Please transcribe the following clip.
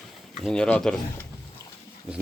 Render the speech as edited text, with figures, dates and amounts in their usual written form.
Генератор.